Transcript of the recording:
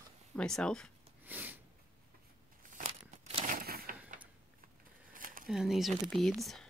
myself. And these are the beads.